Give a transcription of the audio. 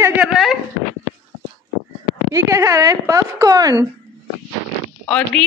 क्या कर रहा है? ये क्या खा रहा है? पॉपकॉर्न। और दी।